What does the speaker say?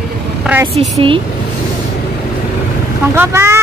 Presisi. Monggo, Pak.